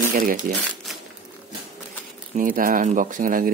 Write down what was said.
Skincare guys ya. Ini kita unboxing lagi.